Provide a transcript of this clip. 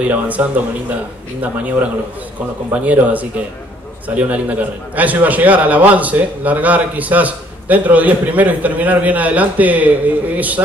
Ir avanzando con lindas maniobras con los compañeros, así que salió una linda carrera. A eso iba a llegar, al avance, largar quizás dentro de los 10 primeros y terminar bien adelante, es